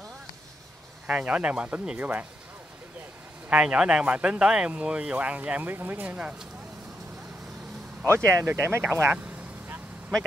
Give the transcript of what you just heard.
Hai nhỏ đang bàn tính gì các bạn? Hai nhỏ đang bàn tính tối em mua đồ ăn gì em biết không biết nữa nè. Ủa xe được chạy mấy cộng hả? Mấy?